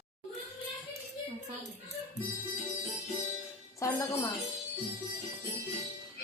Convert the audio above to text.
সাউন্ডটা কমা।